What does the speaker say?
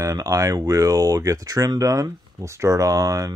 And I will get the trim done. We'll start on